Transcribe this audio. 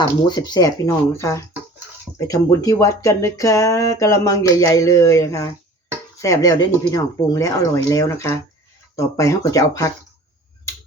าบหมูแซ่บๆพี่น้องนะคะ ไปทำบุญที่วัดกันนะคะกะละมังใหญ่ ๆ เลยนะคะ แซ่บแล้วเด้อนี่พี่น้องปรุงแล้วอร่อยแล้วนะคะ ต่อไปเราก็จะเอาผัก